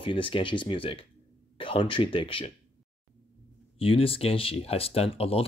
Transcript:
Younus Genshi's music, Contradiction. Younus Genshi has done a lot